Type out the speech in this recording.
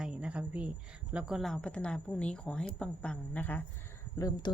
นะคะพี่ๆแล้วก็ลาวพัฒนาพรุ่งนี้ขอให้ปังๆนะคะ เริ่มต้น